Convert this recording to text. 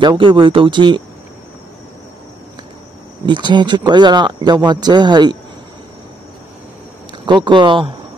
有機會導致列車出軌㗎啦，又或者係嗰個。